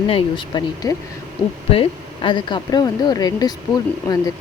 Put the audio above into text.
எண்ணெய் யூஸ் பண்ணிவிட்டு உப்பு, அதுக்கப்புறம் வந்து ஒரு 2 ஸ்பூன் வந்துட்டு.